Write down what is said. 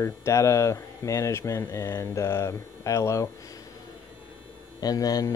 Data management and ILO. And then